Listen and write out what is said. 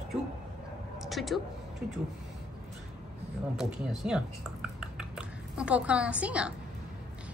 Tchu. Tchu-tchu. Tchu-tchu. Um pouquinho assim, ó. Um poucão assim, ó.